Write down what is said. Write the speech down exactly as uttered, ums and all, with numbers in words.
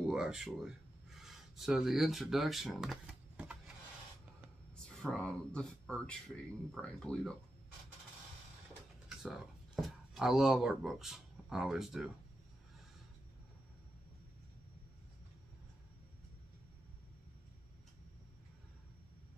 Actually. So the introduction is from the Archfiend, Brian Pulido. So I love art books. I always do.